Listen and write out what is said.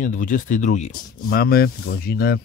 22. Mamy godzinę.